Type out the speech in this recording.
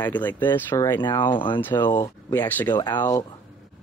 Like this for right now until we actually go out.